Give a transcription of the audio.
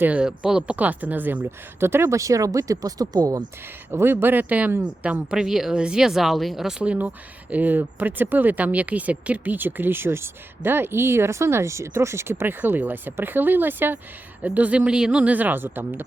Покласти на землю, то треба ще робити поступово. Ви берете там, зв'язали рослину, прицепили там якийсь кирпичик або щось, да, і рослина трошечки прихилилася. Прихилилася до землі, ну не зразу там.